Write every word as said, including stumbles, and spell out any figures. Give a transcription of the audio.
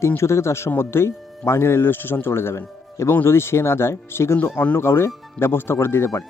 তিনশো থেকে চারশোর মধ্যেই বার্নিহাট রেলওয়ে স্টেশন চলে যাবেন। এবং যদি সে না যায়, সে কিন্তু অন্য কাউরে ব্যবস্থা করে দিতে পারে।